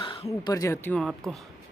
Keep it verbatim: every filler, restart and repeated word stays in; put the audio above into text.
ऊपर जाती हूँ आपको।